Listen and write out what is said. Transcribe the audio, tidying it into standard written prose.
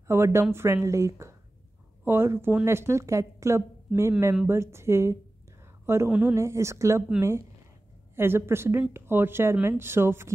Our Dumb Friend Lake. और वो national cat club में मेंबर थे और उन्होंने इस क्लब में as a president और चेयरमैन सर्व किया।